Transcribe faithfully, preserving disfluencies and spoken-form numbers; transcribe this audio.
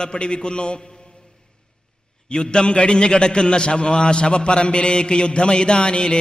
പുറപ്പെടുവിക്കുന്നു. യുദ്ധം കഴിഞ്ഞു കിടക്കുന്ന ശവ ശവപ്പറമ്പിലേക്ക്, യുദ്ധമൈതാനിയിലേക്ക്.